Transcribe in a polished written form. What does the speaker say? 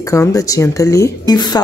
Secando a tinta ali. E